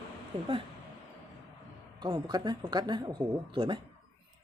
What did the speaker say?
เห็นปะ กล้องผมโฟกัสนะโฟกัสนะโอ้โหสวยไหม